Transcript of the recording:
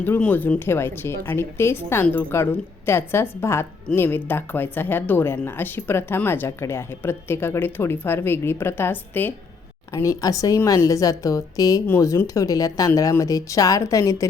तांदूळ मोजून ठेवायचे आणि तेच तांदूळ काढून त्याचाच भात नैवेद्य दाखवायचा ह्या दोऱ्यांना. अशी प्रथा माझ्याकडे आहे. प्रत्येकाकडे थोडीफार वेगळी प्रथा असते. आणि असंही मानलं जातं, ते मोजून ठेवलेल्या तांदळामध्ये 4 दाणे तरी.